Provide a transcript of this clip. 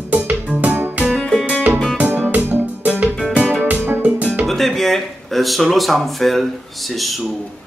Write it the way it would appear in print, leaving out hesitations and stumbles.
Note byen, solo sa m fè l, se sou.